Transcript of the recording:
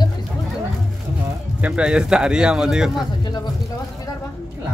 Siempre ahí estaríamos, digo. ¿Que la vas a cuidar, va?